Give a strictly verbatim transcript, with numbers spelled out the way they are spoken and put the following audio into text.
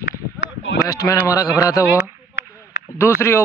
Batsman हमारा घबराता हुआ। दूसरी ओवर।